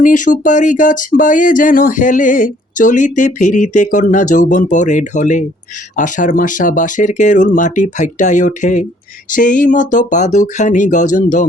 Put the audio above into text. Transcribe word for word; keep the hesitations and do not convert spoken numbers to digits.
সুপারি গাছ বায়ে যেন হেলে, চলিতে ফিরিতে কন্যা যৌবন পরে ঢলে। আষাঢ় মাসা বাঁশের কেরুল মাটি ফাইটায় ওঠে, সেই মতো পাদুখানি গজন।